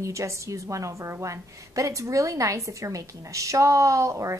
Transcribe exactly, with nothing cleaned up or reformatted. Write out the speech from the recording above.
You just use one over one. But it's really nice if you're making a shawl or